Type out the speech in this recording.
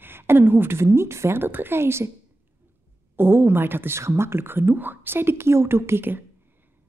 En dan hoefden we niet verder te reizen. Oh, maar dat is gemakkelijk genoeg, zei de Kyoto-kikker.